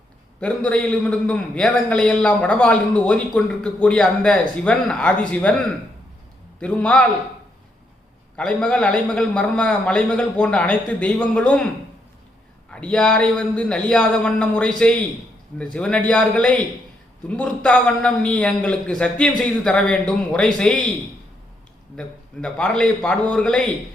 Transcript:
பெருந்துறையிலுமிருந்தும் வேதங்களை எல்லாம் வடபால் இருந்து ஓதிக்கொண்டிருக்கக்கூடிய அந்த சிவன், ஆதிசிவன், திருமால், கலைமகள், அலைமகள், மலைமகள் போன்ற அனைத்து தெய்வங்களும் அடியாரை வந்து நலியாத வண்ணம் உரை செய். இந்த சிவனடியார்களை துன்புறுத்தா வண்ணம் நீ எங்களுக்கு சத்தியம் செய்து தர வேண்டும், உரை செய். இந்த பாடலை பாடுபவர்களை